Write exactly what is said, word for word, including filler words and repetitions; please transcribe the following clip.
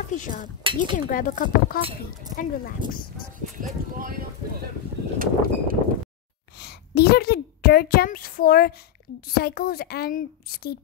Coffee shop. You can grab a cup of coffee and relax. These are the dirt jumps for cycles and skateboards.